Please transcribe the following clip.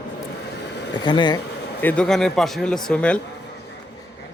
এখানে এই দোকানের পাশে হলো সোমেল।